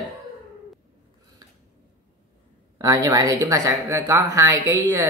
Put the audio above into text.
Như vậy thì chúng ta sẽ có hai cái.